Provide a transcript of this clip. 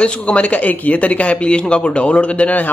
इसको कमाने का एक ये तरीका है, एप्लीकेशन को आपको डाउनलोड कर देना है। यहाँ।